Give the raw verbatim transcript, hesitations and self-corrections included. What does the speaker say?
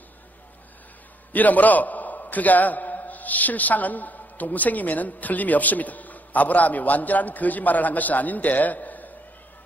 이러므로 그가 실상은 동생임에는 틀림이 없습니다. 아브라함이 완전한 거짓말을 한 것은 아닌데.